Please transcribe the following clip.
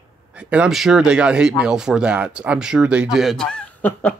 And I'm sure they got hate mail for that. I'm sure they did.